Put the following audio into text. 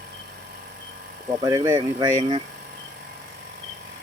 ประกอบไปแรกๆนี่แรงนะ